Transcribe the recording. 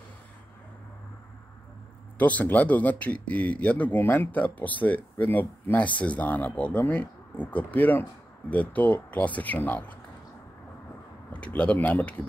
To sam gledao, znači, i jednog momenta, posle jedno mesec dana, boga mi, ukapiram da je to klasična navlaka. Znači, gledam nemački.